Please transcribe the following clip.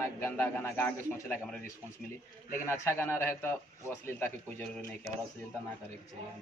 गंदा गाना गा के सोचला कि हमरा रिस्पॉन्स मिली, लेकिन अच्छा गाना रहे तो वो अश्लीलता के कोई जरूरी नहीं है और अश्लीलता ना करे के चाहिए।